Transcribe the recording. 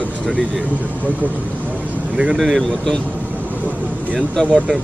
Study చేయండి. ఎందుకంటే నేను మొత్తం ఎంత వాటర్.